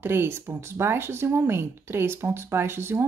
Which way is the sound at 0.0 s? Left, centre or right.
Right.